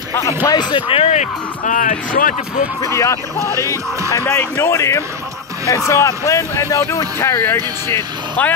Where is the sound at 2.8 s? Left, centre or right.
Left.